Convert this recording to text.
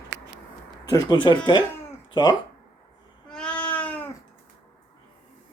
Chcesz konserwkę? Co?